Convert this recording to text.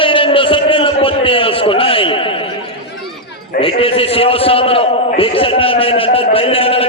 2 సెకండ్లు పూర్తి చేసుకున్నాయి. దయచేసి శివస్వాములు దీక్ష టైం అయిందంటే బయలుదేరాలి.